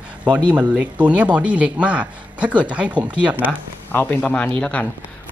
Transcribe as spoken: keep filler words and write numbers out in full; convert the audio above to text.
Body มันเล็ก ตัวนี้ body เล็กมาก ถ้าเกิดจะให้ผมเทียบนะ เอาเป็นประมาณนี้แล้วกัน